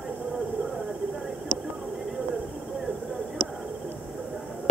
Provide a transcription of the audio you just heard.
Saudara-saudara, kita review dulu video dan info yang sedang viral.